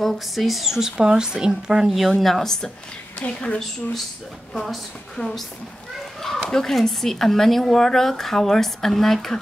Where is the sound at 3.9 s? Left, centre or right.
Centre.